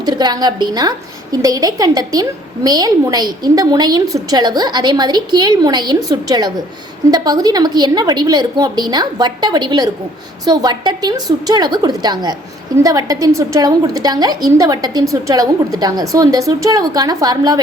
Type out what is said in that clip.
கொடுத்துருக்குறாங்க அப்படின்னா இந்த இடைக்கண்டத்தின் மேல் முனை, இந்த முனையின் சுற்றளவு, அதே மாதிரி கீழ் முனையின் சுற்றளவு. இந்த பகுதி நமக்கு என்ன வடிவில் இருக்கும் அப்படின்னா வட்ட வடிவில் இருக்கும். ஸோ வட்டத்தின் சுற்றளவு கொடுத்துட்டாங்க. இந்த வட்டத்தின் சுற்றளவும் கொடுத்துட்டாங்க, இந்த வட்டத்தின் சுற்றளவும் கொடுத்துட்டாங்க. ஸோ இந்த சுற்றளவுக்கான ஃபார்முலாவை